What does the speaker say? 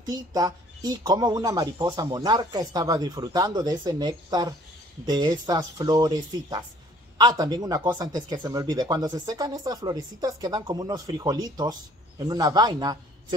Y como una mariposa monarca estaba disfrutando de ese néctar de esas florecitas. Ah, también una cosa antes que se me olvide. Cuando se secan estas florecitas quedan como unos frijolitos en una vaina.